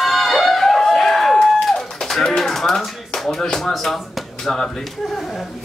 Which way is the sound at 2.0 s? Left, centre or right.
Centre.